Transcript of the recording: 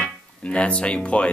And that's how you play.